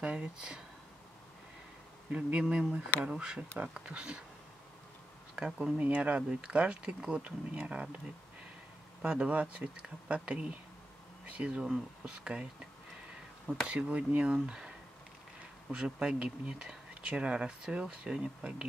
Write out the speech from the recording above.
Красавец. Любимый мой хороший кактус. Как он меня радует. Каждый год он меня радует. По два цветка, по три в сезон выпускает. Вот сегодня он уже погибнет. Вчера расцвел, сегодня погиб.